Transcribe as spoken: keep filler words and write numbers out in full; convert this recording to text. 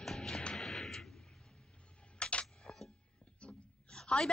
Hay.